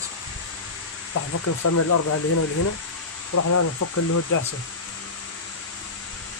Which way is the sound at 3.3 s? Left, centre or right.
Left.